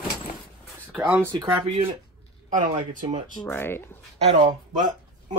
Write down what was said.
It's honestly, crappy unit. I don't like it too much. Right. At all. But.